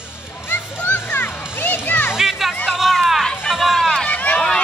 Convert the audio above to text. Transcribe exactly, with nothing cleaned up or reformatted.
Витя, вставай! Вставай!